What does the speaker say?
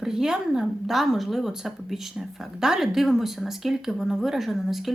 Приємне, да, можливо, це побічний ефект. Далі дивимося, наскільки воно виражено, наскільки.